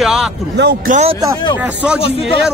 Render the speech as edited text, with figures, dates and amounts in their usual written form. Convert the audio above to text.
Teatro. Não canta, é só dinheiro.